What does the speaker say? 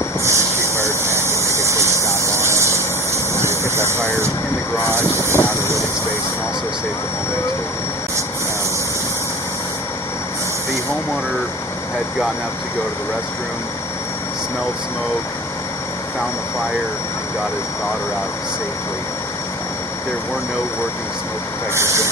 Chief Fire tank and make a quick stop on it. They kept that fire in the garage and out of the living space, and also saved the home next door. The homeowner had gotten up to go to the restroom, smelled smoke, found the fire, and got his daughter out safely. There were no working smoke detectors in